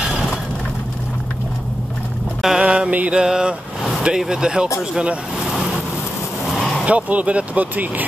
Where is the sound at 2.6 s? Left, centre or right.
Right.